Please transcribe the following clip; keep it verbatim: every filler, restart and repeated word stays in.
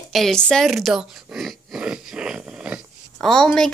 El cerdo. I'll make.